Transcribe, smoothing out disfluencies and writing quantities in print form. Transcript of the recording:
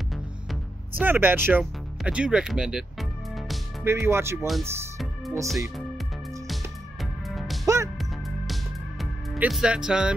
It's not a bad show. I do recommend it. Maybe you watch it once. We'll see. But it's that time.